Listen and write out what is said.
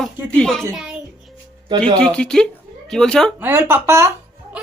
কি কি করছে? কি কি কি কি কি বলছো? মাই পাপা।